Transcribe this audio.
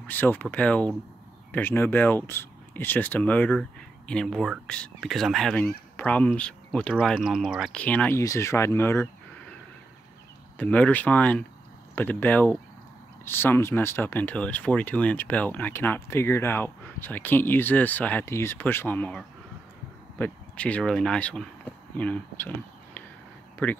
Self-propelled, there's no belts, it's just a motor, and it works because I'm having problems with the riding lawnmower. I cannot use this riding motor. The motor's fine, but the belt, something's messed up into it. It's 42-inch belt, and I cannot figure it out, so I can't use this, so I have to use a push lawnmower. But she's a really nice one, you know, so pretty cool.